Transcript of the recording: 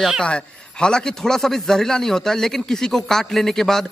जाता है। हालांकि थोड़ा सा भी जहरीला नहीं होता है, लेकिन किसी को काट लेने के बाद।